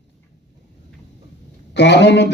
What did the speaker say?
ಕಾನೂನು.